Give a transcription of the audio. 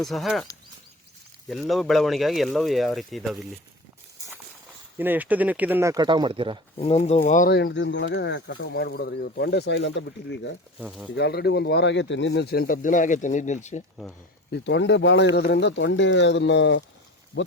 ಸಹ ಎಲ್ಲವೂ ಬೆಳವಣಿಗೆಯಾಗಿ ಎಲ್ಲವೂ ಯಾವ ರೀತಿ ಇದಾವೆ ಇಲ್ಲಿ. ಇನ್ನು ಎಷ್ಟು ದಿನಕ್ಕೆ ಇದನ್ನು ಕಟಾವು ಮಾಡ್ತೀರಾ? ಇನ್ನೊಂದು ವಾರ 8 ದಿನದೊಳಗೆ ಕಟಾವು ಮಾಡಿಬಿಡೋದ್ರಿ. ಇದು ತೊಂಡೆ ಸಾಯಿಲ್ ಅಂತ ಬಿಟ್ಟಿದ್ವಿ ಈಗ. ಈಗ ಆಲ್ರೆಡಿ ಒಂದು ವಾರ ಆಗೈತೆ ನೀರು ನಿಲ್ಸಿ, 8-10 ದಿನ ಆಗೈತೆ ನೀರು ನಿಲ್ಸಿ. ಈಗ ತೊಂಡೆ ಭಾಳ ಇರೋದ್ರಿಂದ ತೊಂಡೆ ಅದನ್ನ.